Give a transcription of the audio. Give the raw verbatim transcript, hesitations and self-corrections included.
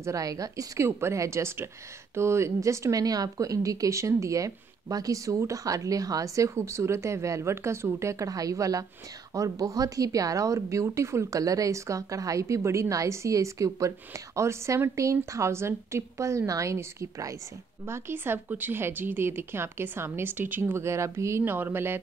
नज़र आएगा, इसके ऊपर है जस्ट। तो जस्ट मैंने आपको इंडिकेशन दिया है। बाकी सूट हर लिहाज से खूबसूरत है, वेलवेट का सूट है, कढ़ाई वाला, और बहुत ही प्यारा और ब्यूटीफुल कलर है इसका। कढ़ाई भी बड़ी नाइस ही है इसके ऊपर, और seventeen thousand triple nine इसकी प्राइस है। बाकी सब कुछ है जी, दे देखें आपके सामने, स्टिचिंग वगैरह भी नॉर्मल है।